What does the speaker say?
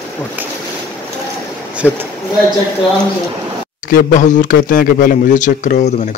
Okay. इसके अब्बा हुजूर कहते हैं कि पहले मुझे चेक करो, तो मैंने।